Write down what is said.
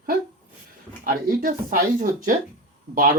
হ্যাঁ, আর এইটার সাইজ হচ্ছে 12।